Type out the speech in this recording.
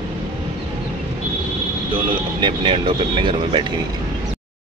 दोनों अपने अपने अंडों पे अपने घरों में बैठी हुई हैं।